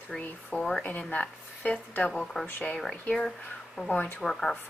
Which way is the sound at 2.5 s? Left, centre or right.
Left.